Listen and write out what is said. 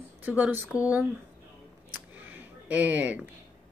to go to school. And